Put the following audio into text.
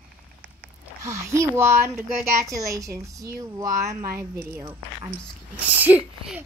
He won. Congratulations. You won my video. I'm just kidding.